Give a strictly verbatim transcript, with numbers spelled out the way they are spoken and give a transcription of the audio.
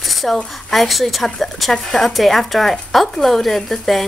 So I actually checked the, checked the update after I uploaded the thing.